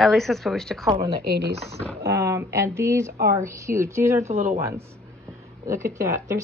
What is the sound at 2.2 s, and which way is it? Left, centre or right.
Speech, centre.